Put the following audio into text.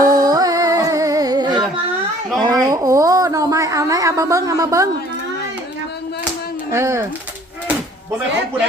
ย โอ้ โอ้ หน่อไม้ เอาไหน เอามาเบิ้ง เอามาเบิ้ง เออ บ่แม่นของผู้ใด